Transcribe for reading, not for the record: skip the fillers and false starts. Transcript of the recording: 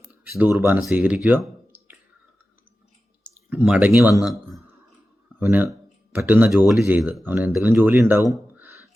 വിശുദ്ധ കുർബാന സ്വീകരിക്കുക, മടങ്ങി വന്ന് അവന് പറ്റുന്ന ജോലി ചെയ്ത്, അവന് എന്തെങ്കിലും ജോലി ഉണ്ടാവും.